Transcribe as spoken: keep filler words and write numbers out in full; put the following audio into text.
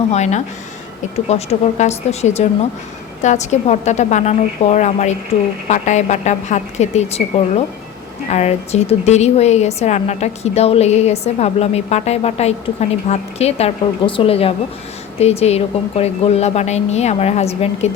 হয় না, একটু কষ্টকর কাজ তো সেজন্য। তো আজকে ভর্তাটা বানানোর পর আমার একটু পাটায় বাটা ভাত খেতে ইচ্ছে করলো, আর যেহেতু দেরি হয়ে গেছে রান্নাটা, খিদাও লেগে গেছে, ভাবলাম এই পাটায় বাটা একটুখানি ভাত খেয়ে তারপর গোসলে যাব। তো এই যে এরকম করে গোল্লা বানাই নিয়ে আমার হাজব্যান্ডকে।